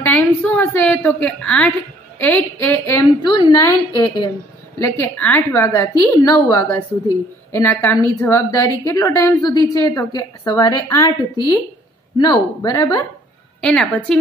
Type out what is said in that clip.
Time શું હશે? તો કે 8 AM to 9 AM, એટલે કે 8 વાગ્યાથી 9 વાગ્યા સુધી. એના કામની જવાબદારી કેટલો ટાઈમ સુધી છે? તો કે સવારે 8થી 9, બરાબર? એના પછી.